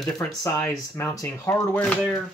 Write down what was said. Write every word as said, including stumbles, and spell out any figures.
Different size mounting hardware there.